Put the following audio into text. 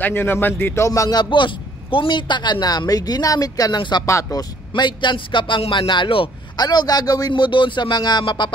Ano naman dito mga boss, kumita ka na, may ginamit ka ng sapatos, may chance ka pang manalo. Ano gagawin mo doon sa mga